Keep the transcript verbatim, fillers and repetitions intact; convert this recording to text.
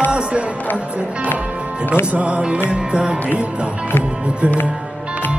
Laserkatsetta, en osaa lentää viittaa.